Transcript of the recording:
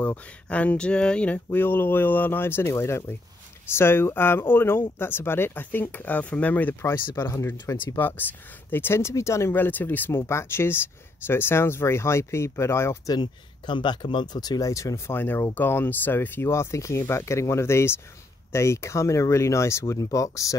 And, you know, we all oil our knives anyway, don't we? So all in all, that's about it. I think from memory, the price is about 120 bucks. They tend to be done in relatively small batches, so it sounds very hypey, but I often come back a month or two later and find they're all gone. So if you are thinking about getting one of these, they come in a really nice wooden box. So